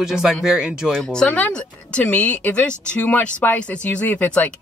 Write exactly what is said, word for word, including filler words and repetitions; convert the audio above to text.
Was just like very enjoyable. Sometimes, to me, if there's too much spice, it's usually if it's like